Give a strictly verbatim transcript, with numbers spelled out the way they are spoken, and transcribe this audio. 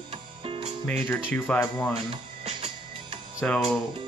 major two five one. So.